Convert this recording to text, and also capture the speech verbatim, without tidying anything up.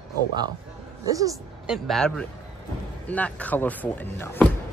Oh wow. This isn't bad, but not colorful enough.